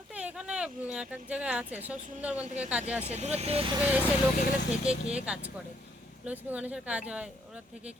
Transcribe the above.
তো এখানে এক এক জায়গায় আছে, সব সুন্দরবন থেকে কাজে আসে, দূরের দূরের থেকে এসে লোক এখানে থেকে খেয়ে কাজ করে। লক্ষ্মী গণেশের কাজ হয়, ওরা থেকে।